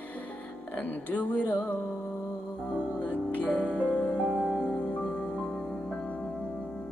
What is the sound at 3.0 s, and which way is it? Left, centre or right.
Music, left.